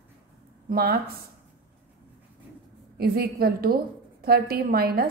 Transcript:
Marks is equal to 30 minus.